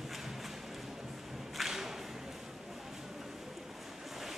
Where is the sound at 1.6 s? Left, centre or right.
Centre.